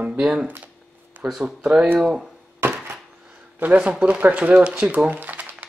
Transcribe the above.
También fue sustraído. En realidad son puros cachureos chicos.